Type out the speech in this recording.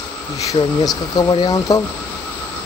Еще несколько вариантов.